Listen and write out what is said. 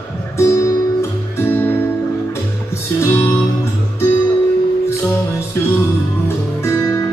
It's you, it's always you.